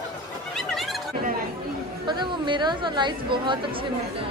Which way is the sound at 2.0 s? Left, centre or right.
Centre.